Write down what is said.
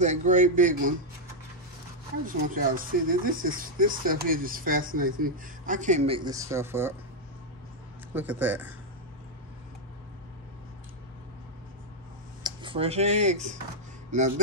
That great big one. I just want y'all to see this. This stuff here just fascinates me. I can't make this stuff up. Look at that. Fresh eggs. Now.